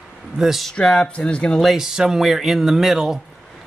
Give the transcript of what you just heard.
the straps and is going to lay somewhere in the middle.